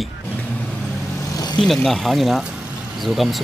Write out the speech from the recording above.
Hih natna hangin ah Zogam sung.